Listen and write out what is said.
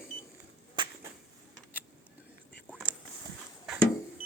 Клікує.